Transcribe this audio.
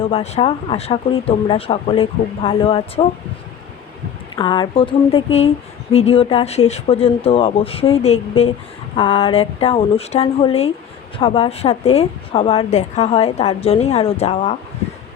ভালোবাসা। আশা করি তোমরা সকলে খুব ভালো আছো। আর প্রথম থেকেই ভিডিওটা শেষ পর্যন্ত অবশ্যই দেখবে। আর একটা অনুষ্ঠান হলেই সবার সাথে সবার দেখা হয়, তার জন্যই আরও যাওয়া।